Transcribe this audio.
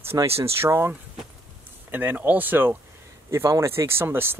It's nice and strong. And then also, if I want to take some of the